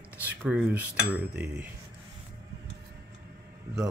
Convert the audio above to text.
The screws through the